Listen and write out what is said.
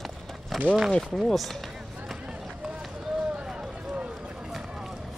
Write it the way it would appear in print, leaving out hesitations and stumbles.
Da, e frumos.